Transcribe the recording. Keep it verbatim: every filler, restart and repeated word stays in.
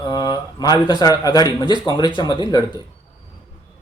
महाविकास आघाडी म्हणजेच काँग्रेसच्या मध्ये लढतोय.